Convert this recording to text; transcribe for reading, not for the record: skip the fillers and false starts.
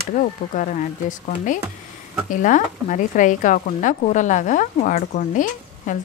ఉప్పు కారం యాడ్ చేసుకోండి. ఇలా మరీ ఫ్రై కాకుండా కూరలాగా వాడుకోండి. హెల్త్.